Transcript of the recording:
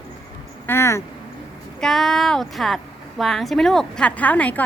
ก้าวถัดวางใช่ไหมลูก ถัดเท้าไหนก่อน